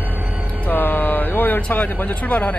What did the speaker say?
자, 요 열차가 이제 먼저 출발을 하네요.